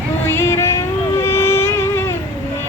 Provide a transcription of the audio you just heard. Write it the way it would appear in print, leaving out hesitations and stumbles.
உயிரே.